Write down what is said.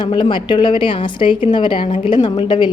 നമ്മൾ മറ്റുള്ളവരെ ആശ്രയിക്കുന്നവരാണെങ്കിലും നമ്മളുടെ വില.